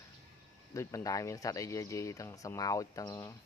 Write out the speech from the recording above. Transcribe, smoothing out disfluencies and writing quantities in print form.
ដូចបណ្ដាយមានសត្វអីយាយីទាំងស្រមោចទាំង។